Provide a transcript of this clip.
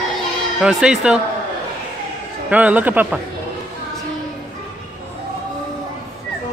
No, stay still. No, look at Papa.